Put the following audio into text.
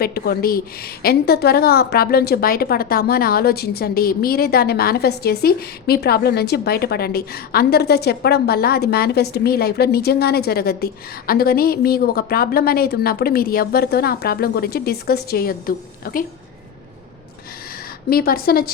పెట్టుకోండి. ఎంత త్వరగా ఆ ప్రాబ్లం నుంచి బయటపడతామో అని ఆలోచించండి. మీరే దాన్ని మేనిఫెస్ట్ చేసి మీ ప్రాబ్లం నుంచి బయటపడండి. అందరితో చెప్పడం వల్ల అది మేనిఫెస్ట్ మీ లైఫ్లో నిజంగానే జరగద్ది. అందుకని మీకు ఒక ప్రాబ్లం అనేది ఉన్నప్పుడు మీరు ఎవరితోనూ ఆ ప్రాబ్లం గురించి డిస్కస్ చేయొద్దు. ఓకే. మీ పర్సన్.